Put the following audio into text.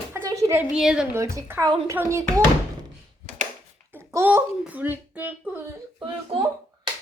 화장실에 비해서 널찍한 편이고, 끄고 불 끌고.